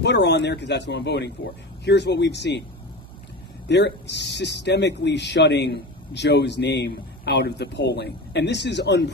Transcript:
Put her on there because that's what I'm voting for. Here's what we've seen. They're systemically shutting Joe's name out of the polling. And this is